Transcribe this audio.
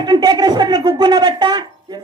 టేకరేశ్వర్లు గుగ్గున బట్ట.